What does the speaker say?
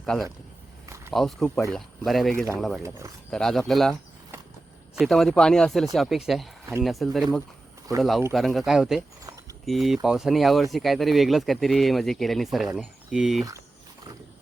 काल रात्री पाऊस खूप पडला, बऱ्यापैकी चांगला पडला पाऊस. तर आज आपल्याला शेतामध्ये पाणी असेल अशी अपेक्षा आहे आणि नसेल तरी मग थोडं लावू, कारण का काय होते की पावसाने यावर्षी काहीतरी वेगळंच काहीतरी म्हणजे केलं निसर्गाने की.